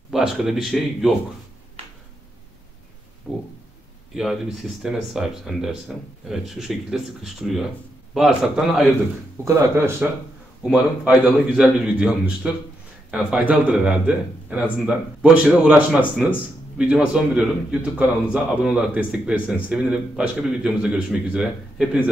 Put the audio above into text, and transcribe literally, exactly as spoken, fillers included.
Başka da bir şey yok. Bu yaylı bir sisteme sahip zannedersem. Evet, şu şekilde sıkıştırıyor. Bağırsaklarını ayırdık. Bu kadar arkadaşlar. Umarım faydalı, güzel bir video olmuştur. Yani faydalıdır herhalde. En azından boş yere uğraşmazsınız. Videoma son veriyorum. YouTube kanalımıza abone olarak destek verirseniz sevinirim. Başka bir videomuzda görüşmek üzere. Hepinize